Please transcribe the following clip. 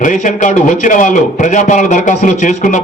Ration card వచ్చిన వాళ్ళు ప్రజాపాలన దరఖాస్తులు చేసుకున్న.